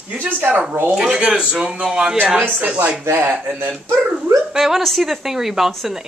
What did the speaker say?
You just gotta roll it. Can you get a zoom though on that? Twist it like that, and then. But I want to see the thing where you bounce in the